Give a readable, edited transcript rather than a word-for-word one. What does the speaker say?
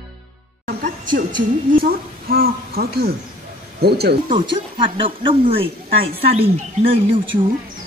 Trong các triệu chứng như sốt, ho, khó thở. Hỗ trợ tổ chức hoạt động đông người tại gia đình, nơi lưu trú.